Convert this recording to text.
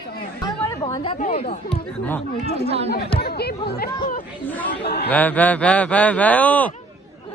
मैले भन्दा त हो त। म। भ्या भ्या भ्या भ्या भ्या।